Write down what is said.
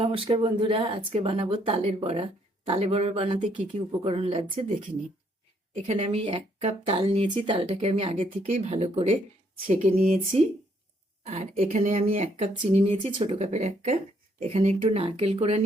নমস্কার বন্ধুরা, আজকে বানাবো তালের বড়া। তালের বড়া বানাতে কি কি উপকরণ লাগছে দেখে নিই। এখানে আমি 1 কাপ তাল নিয়েছি। তালটাকে আমি আগে থেকেই ভালো করে ছেঁকে নিয়েছি। আর এখানে আমি 1 কাপ চিনি নিয়েছি, ছোটো কাপের 1 কাপ। এখানে একটু নারকেল কোড়া।